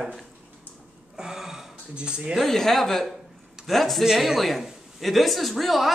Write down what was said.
Did you see it? There you have it. That's the alien. This is real.